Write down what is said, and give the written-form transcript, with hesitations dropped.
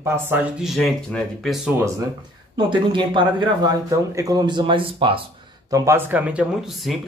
Passagem de gente, né? De pessoas, né? Não tem ninguém para de gravar, então economiza mais espaço. Então basicamente é muito simples.